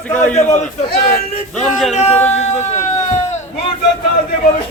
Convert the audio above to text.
Taze balık satılır. Zam gelmiş, o da 105 olmuş. Burada taze balık.